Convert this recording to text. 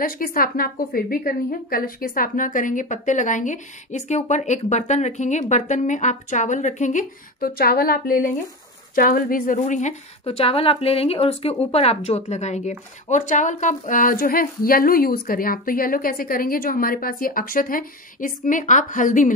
कलश की स्थापना आपको फिर भी करनी है। कलश की स्थापना करेंगे, पत्ते लगाएंगे, इसके ऊपर एक बर्तन रखेंगे, बर्तन में आप चावल रखेंगे, तो चावल आप ले लेंगे, चावल भी जरूरी है, तो चावल आप ले लेंगे और उसके ऊपर आप जोत लगाएंगे। और चावल का जो है येलो यूज करें आप, तो येलो कैसे करेंगे, जो हमारे पास ये अक्षत है इसमें आप हल्दी मिला।